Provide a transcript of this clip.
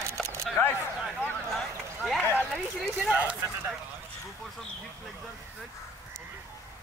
Guys. Yeah, Go for some hip flexor stretch. Okay.